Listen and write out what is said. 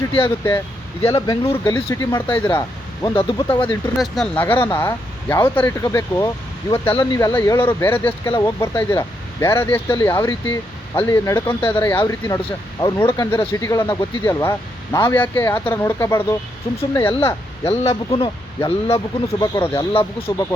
City ಆಗುತ್ತೆ. ಇದೆಲ್ಲ ಬೆಂಗಳೂರು ಗಲೀಜು ಸಿಟಿ ಮಾಡ್ತಾ ಇದ್ದೀರಾ. ಒಂದು ಅದ್ಭುತವಾದ ಇಂಟರ್ನ್ಯಾಷನಲ್ ನಗರನ ಯಾವ ಥರ ಇಟ್ಕೋಬೇಕು? ಇವತ್ತೆಲ್ಲ ನೀವೆಲ್ಲ ಹೇಳೋರು ಬೇರೆ ದೇಶಕ್ಕೆಲ್ಲ ಹೋಗಿ ಬರ್ತಾ ಇದ್ದೀರಾ. ಬೇರೆ ದೇಶದಲ್ಲಿ ಯಾವ ರೀತಿ ಅಲ್ಲಿ ನಡ್ಕೊತಾ ಇದ್ದಾರೆ, ಯಾವ ರೀತಿ ಅವ್ರು ನೋಡ್ಕೊಂಡಿರೋ ಸಿಟಿಗಳನ್ನು ಗೊತ್ತಿದೆಯಲ್ವಾ? ನಾವು ಯಾಕೆ ಆ ಥರ ನೋಡ್ಕೋಬಾರ್ದು? ಸುಮ್ಮನೆ ಎಲ್ಲ ಬುಕ್ಕೂ ಶುಭ ಕೋರೋದು, ಎಲ್ಲ ಬುಕ್ಕು ಶುಭ.